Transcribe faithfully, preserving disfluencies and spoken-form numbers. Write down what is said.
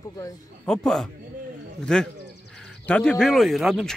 Opa, gde? Tad je bilo i radnički.